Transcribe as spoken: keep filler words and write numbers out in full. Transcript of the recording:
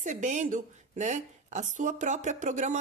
Percebendo, né, a sua própria programação.